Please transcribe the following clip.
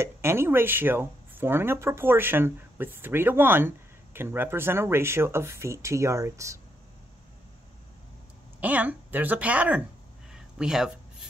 Any ratio forming a proportion with 3 to 1 can represent a ratio of feet to yards. And there's a pattern. We have